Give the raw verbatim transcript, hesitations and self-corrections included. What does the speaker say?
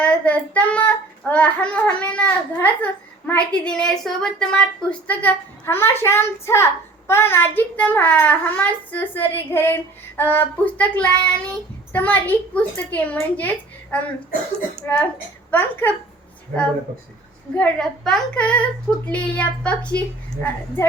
तम हनु हमेन घणच माहिती दिने सोबत तमार पुस्तक हमार शाळाम छ, पण आजिक तम हमार सरे घरे पुस्तक लाय आणि तमार एक पुस्तके म्हणजेच पंख घड पंख फुटलेल्या पक्षी. झड.